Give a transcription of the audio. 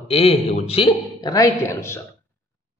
ଏ ହେଉଛି right answer.